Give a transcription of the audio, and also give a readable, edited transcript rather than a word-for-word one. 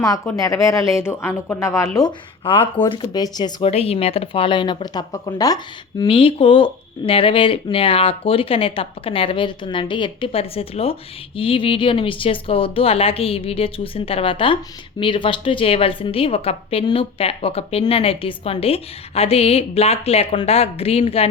మాకు నెరవేరలేదు అనుకున్న వాళ్ళు ఆ కోరిక బేస్ చేసి కూడా ఈ మెథడ్ ఫాలో అయినప్పుడు తప్పకుండా మీకు ఆ కోరిక అనేది తప్పక నెరవేరుతుందండి. ఎట్టి పరిస్థితుల్లో ఈ వీడియోని మిస్ చేసుకోవద్దు. అలాగే ఈ వీడియో చూసిన తర్వాత మీరు ఫస్ట్ చేయవలసింది ఒక పెన్ అనేది తీసుకోండి. అది బ్లాక్ లేకుండా గ్రీన్ కానీ.